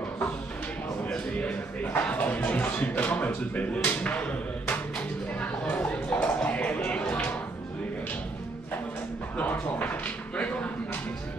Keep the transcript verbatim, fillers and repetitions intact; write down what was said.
Jeg synes tit, der kommer altid balje. Nå, Thomas. Hvordan går det?